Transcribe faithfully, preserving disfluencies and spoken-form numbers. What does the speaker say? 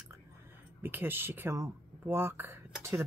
because she can walk to the